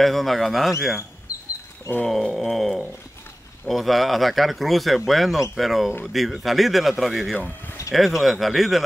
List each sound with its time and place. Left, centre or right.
0.0 s speech: centre
2.0 s speech: centre
7.3 s speech: left
7.9 s speech: centre